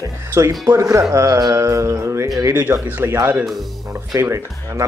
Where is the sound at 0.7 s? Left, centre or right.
Right.